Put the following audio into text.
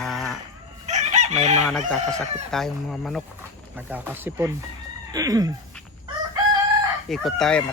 May mga nagkakasakit tayong mga manok, nagkakasipon. Ikot tayo.